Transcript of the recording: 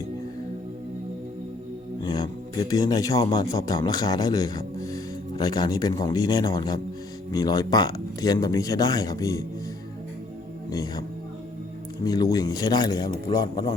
นี่ครับพี่ท่านใดชอบมาสอบถามราคาได้เลยครับ รายการนี้เป็นของดีแน่นอนครับ มีรอยปะเทียนแบบนี้ใช้ได้ครับพี่ นี่ครับ มีรูอย่างนี้ใช้ได้เลยครับหลวงปู่รอดวัดวัง